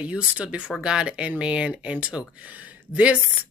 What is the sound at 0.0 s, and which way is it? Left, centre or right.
A woman's voice, right.